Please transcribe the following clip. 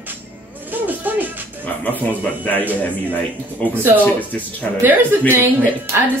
That was funny. My phone's about to die. You gonna have me like open some shit just to try to. There's a thing that I